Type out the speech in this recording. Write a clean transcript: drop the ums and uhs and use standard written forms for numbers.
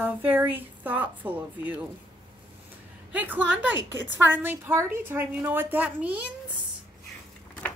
Very thoughtful of you. Hey, Klondike, it's finally party time. You know what that means?